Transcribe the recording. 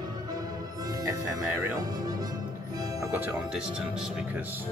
FM aerial. I've got it on distance because